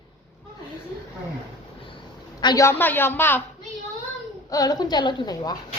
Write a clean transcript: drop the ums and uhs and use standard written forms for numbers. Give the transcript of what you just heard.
เอายอมเปล่ายอมเปล่า ไม่ยอม เออแล้วกุญแจรถอยู่ไหนวะ